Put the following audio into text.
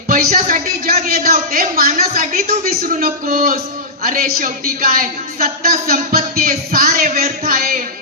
पैशासाठी जग हे धावते, मानासाठी तू विसरू नकोस. अरे शेवटी काय, सत्ता संपत्ती हे सारे व्यर्थ आहे.